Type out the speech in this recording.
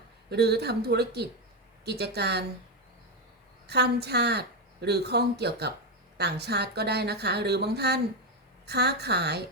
หรือทำธุรกิจกิจการ ข้ามชาติ หรือข้องเกี่ยวกับต่างชาติก็ได้นะคะ หรือบางท่าน ค้าขาย